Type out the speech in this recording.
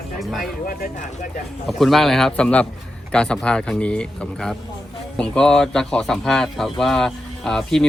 ขอบคุณมากเลยครับสำหรับการสัมภาษณ์ครั้งนี้ขอบคุณครับ ผมก็จะขอสัมภาษณ์ครับว่าพี่มี